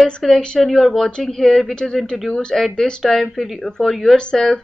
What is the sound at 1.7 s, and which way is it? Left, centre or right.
Speech, centre.